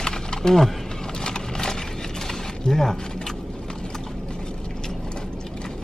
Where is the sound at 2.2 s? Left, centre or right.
Centre.